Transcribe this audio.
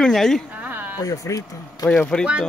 Ahí. Pollo frito. Pollo frito.